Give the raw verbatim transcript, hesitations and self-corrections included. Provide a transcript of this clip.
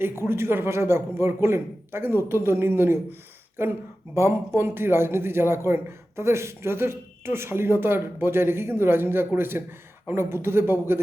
এই কুরুচিকর ভাষা ব্যবহার করলেন, তা কিন্তু অত্যন্ত নিন্দনীয়। কারণ বামপন্থী রাজনীতি যারা করেন তাদের যথেষ্ট শালীনতার বজায় রেখেই কিন্তু রাজনীতিটা করেছেন। আমরা বুদ্ধদেব বাবুকে।